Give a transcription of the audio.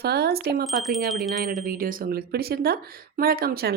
First டைமாக பார்க்குறீங்க அப்படின்னா என்னோடய வீடியோஸ் உங்களுக்கு பிடிச்சிருந்தா மறக்காம சேனல்.